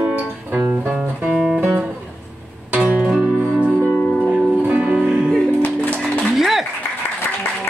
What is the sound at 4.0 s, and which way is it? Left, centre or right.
Music, centre.